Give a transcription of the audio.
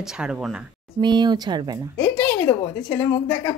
ছাড়বো না, মেয়েও ছাড়বে না। এইটাই আমি দেবো যে ছেলে মুখ দেখা।